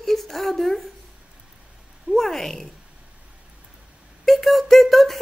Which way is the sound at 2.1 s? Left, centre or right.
Centre.